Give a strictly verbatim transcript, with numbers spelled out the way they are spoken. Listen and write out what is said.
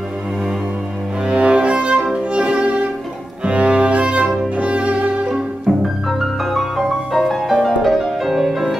(no speech)